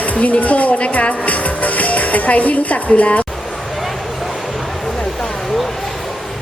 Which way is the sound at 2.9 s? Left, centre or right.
Left.